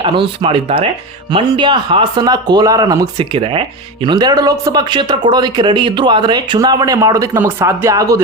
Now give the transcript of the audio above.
Announce ಮಾಡಿದ್ದಾರೆ. ಮಂಡ್ಯ, ಹಾಸನ, ಕೋಲಾರ ನಮಗೆ ಸಿಕ್ಕಿದೆ. ಇನ್ನೊಂದೆರಡು ಲೋಕಸಭಾ ಕ್ಷೇತ್ರ ಕೊಡೋದಕ್ಕೆ ರೆಡಿ ಇದ್ರು, ಆದರೆ ಚುನಾವಣೆ ಮಾಡೋದಕ್ಕೆ ನಮಗೆ ಸಾಧ್ಯ ಆಗೋದಿಲ್ಲ.